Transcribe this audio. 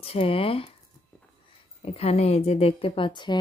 এখানে এই যে দেখতে পাচ্ছেন।